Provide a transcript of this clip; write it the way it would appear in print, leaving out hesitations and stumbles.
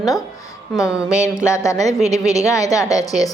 Main cloth అనేది విడివిడిగా అయితే అటాచ్.